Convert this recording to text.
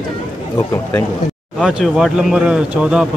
Okay, thank you. आज ward number 14।